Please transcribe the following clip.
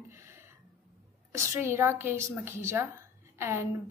Sri Rakesh Makhija and